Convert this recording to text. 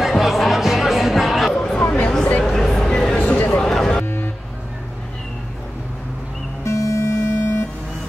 Sormayalım, direkt düşünceleri.